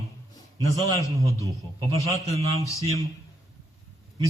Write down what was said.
Незалежного духу, побажати нам всім.